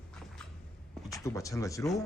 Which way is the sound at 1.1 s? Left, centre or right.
Centre.